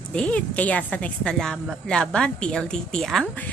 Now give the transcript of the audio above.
Update. Kaya sa next na laban, PLDT ang